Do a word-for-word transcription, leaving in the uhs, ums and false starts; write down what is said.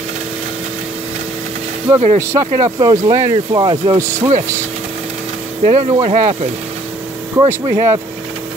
Look at her sucking up those lanternflies, those slips. They don't know what happened. Of course, we have